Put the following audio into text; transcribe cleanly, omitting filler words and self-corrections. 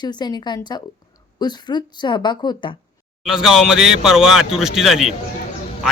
शिवसैनिकांचा उत्स्फूर्त सहभाग होता. गावामध्ये परवा अतिवृष्टी झाली.